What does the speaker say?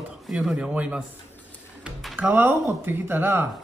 というふうに思います。皮を持ってきたら、